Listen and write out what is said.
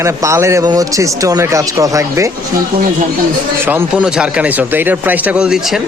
এখানে পালের এবং হচ্ছে স্টোনের কাজ করা থাকবে, সম্পূর্ণ ঝাড়খান্ড স্টোন। তো এটার প্রাইসটা কত দিচ্ছেন?